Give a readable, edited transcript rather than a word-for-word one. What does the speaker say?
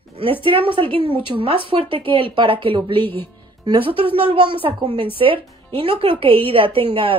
Necesitamos a alguien mucho más fuerte que él para que lo obligue. Nosotros no lo vamos a convencer y no creo que Ida tenga